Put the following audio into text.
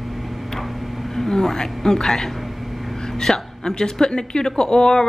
All right, okay. So I'm just putting the cuticle oil